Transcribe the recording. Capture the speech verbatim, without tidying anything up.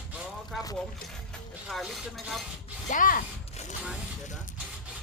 อ๋อครับผมจะถ่ายรูปใช่ไหมครับ จ้า ถ่ายรูปไหมเดี๋ยวนะ